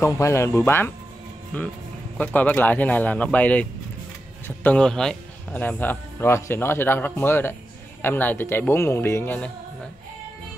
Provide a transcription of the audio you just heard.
Không phải là bụi bám. Quét qua quét lại thế này là nó bay đi sạch tưng rồi đấy, anh em thấy không? Rồi thì nó sẽ rất rất mới rồi đấy. Em này thì chạy 4 nguồn điện nha anh em. Đấy.